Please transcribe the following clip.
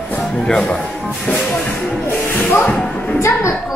신기하다. 어?